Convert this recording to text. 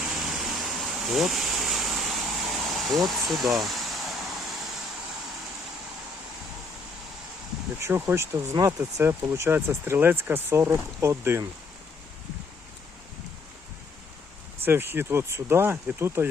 Вот сюди. Якщо хочете знати, це виходить Стрілецька 41. Це вхід от сюди, і тут.